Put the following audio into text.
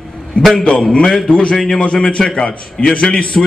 Będą. My dłużej nie możemy czekać. Jeżeli